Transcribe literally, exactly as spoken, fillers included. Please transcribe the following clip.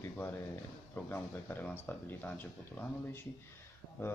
Vigoare programul pe care l-am stabilit la începutul anului și